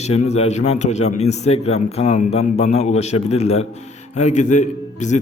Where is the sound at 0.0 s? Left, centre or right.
Left.